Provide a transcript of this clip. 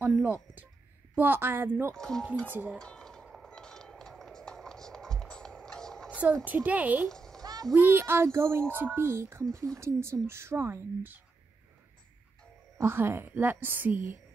Unlocked, but I have not completed it. So today, we are going to be completing some shrines. Okay, let's see.